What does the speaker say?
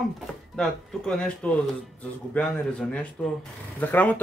Да, тук е нещо за сглобяване или за нещо. За храма.